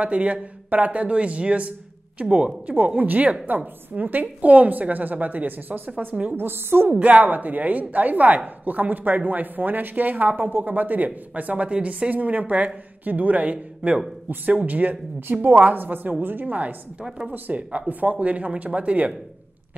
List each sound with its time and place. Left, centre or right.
0.0 s a woman's voice: right
1.0 s a woman's voice: right
6.3 s a woman's voice: right
6.9 s a woman's voice: right